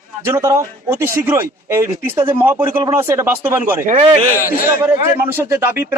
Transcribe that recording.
যেন তারা অতি শীঘ্রই এই তিস্তা যে মহাপরিকল্পনা আছে এটা বাস্তবায়ন করে। তিস্তা পাড়ের যে মানুষের যে দাবি।